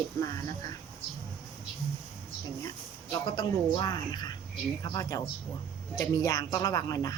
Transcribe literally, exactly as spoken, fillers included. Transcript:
มานะคะ อย่างเงี้ย เราก็ต้องดูว่านะคะเห็นไหมคะว่าจะอบมันจะมียางต้องระวังหน่อยนะคะ